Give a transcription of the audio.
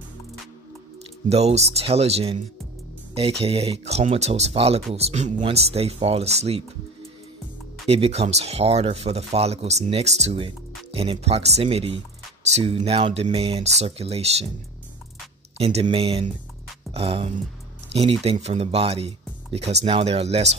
Those telogen, aka comatose follicles, once they fall asleep, it becomes harder for the follicles next to it and in proximity to now demand circulation and demand anything from the body, because now there are less.